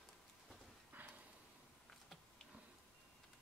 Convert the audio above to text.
(no speech)